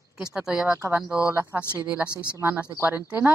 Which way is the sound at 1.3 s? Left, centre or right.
Right.